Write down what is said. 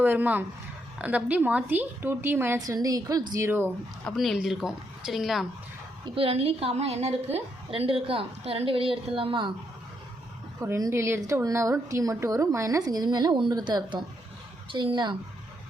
வருமா? அதை அப்படியே மாற்றி 2t minus 2 equal 0 அப்படின்னு எழுதியிருக்கோம். சரிங்களா? இப்போ ரெண்டுலேயும் காமனாக என்ன இருக்குது? ரெண்டு இருக்கா? இப்போ ரெண்டு வெளியே எடுத்துடலாமா? இப்போ ரெண்டு வெளியே எடுத்துகிட்டு ஒன்றா வரும், டி மட்டும் வரும், மைனஸ் இங்கே எதுவுமே இல்லை, ஒன்று இருக்கிறது அர்த்தம். சரிங்களா?